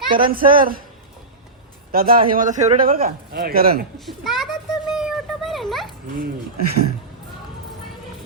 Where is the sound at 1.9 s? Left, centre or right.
Right.